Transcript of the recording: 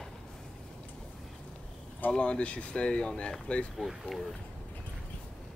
How long did she stay on that place board for?